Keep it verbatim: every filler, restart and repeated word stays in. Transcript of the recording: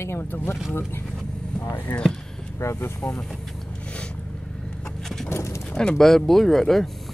Digging with the lip hook. All right, here. Grab this for me. Ain't a bad blue right there.